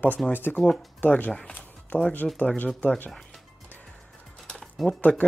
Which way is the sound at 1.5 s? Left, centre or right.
Left.